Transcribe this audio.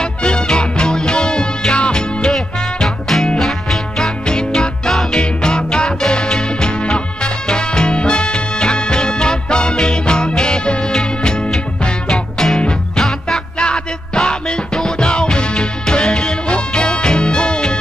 Christmas to you. Christmas coming back again. Christmas coming again. Santa Claus is coming to the way, saying, hoo, hoo, hoo, hoo.